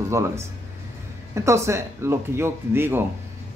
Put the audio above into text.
Dólares. Entonces, lo que yo digo,